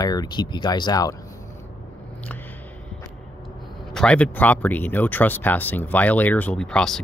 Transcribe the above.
To keep you guys out. Private property, no trespassing. Violators will be prosecuted.